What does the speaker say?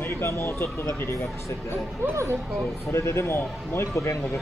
メリカもちょっとだけ留学してて、そうなんですか。そう、それででももう一個言語。